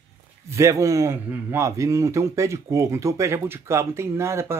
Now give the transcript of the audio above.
Vive uma vida, não tem um pé de coco, não tem um pé de jabuticaba, não tem nada